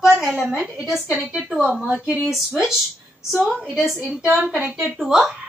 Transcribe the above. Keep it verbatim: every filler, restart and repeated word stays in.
Element, it is connected to a mercury switch. So it is in turn connected to a